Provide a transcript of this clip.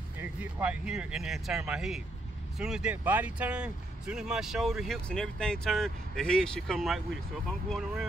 and get right here and then turn my head. As soon as that body turn, as soon as my shoulder, hips, and everything turn, the head should come right with it. So if I'm going around,